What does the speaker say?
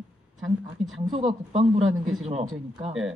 하긴 장소가 국방부라는 게 지금 그렇죠. 문제니까. 예.